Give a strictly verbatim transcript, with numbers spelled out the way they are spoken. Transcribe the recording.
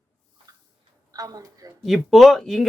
ஆமாங்க சார். இப்போ இங்க.